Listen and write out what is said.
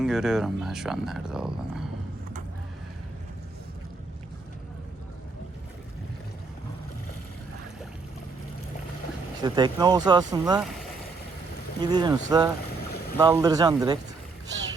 Görüyorum ben şu an nerede olduğunu. İşte tekne olsa aslında gideceksin usta, daldıracaksın direkt.